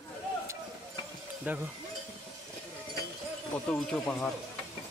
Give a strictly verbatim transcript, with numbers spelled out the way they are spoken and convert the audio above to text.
দেখো কত উঁচু পাহাড়।